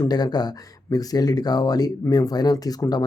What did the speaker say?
ఉంటే కనుక మీకు సేల్ డీడ్ కావాలి, మేము ఫైనాన్స్ తీసుకుంటాం.